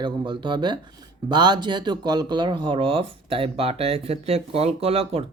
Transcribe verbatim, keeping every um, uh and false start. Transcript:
এরকম বলতে হবে। বা যেহেতু কলকলার হরফ, তাই বাটা এক্ষেত্রে কলকলা করতে।